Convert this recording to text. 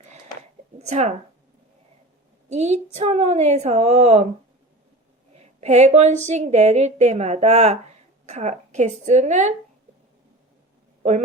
자, 2,000원에서 100원씩 내릴 때마다 개수는 얼마?